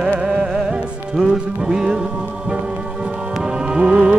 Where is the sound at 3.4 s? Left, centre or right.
Centre.